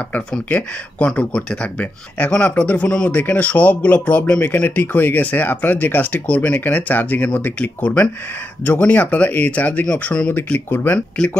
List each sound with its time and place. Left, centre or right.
0.5 s speech: left
3.1 s speech: left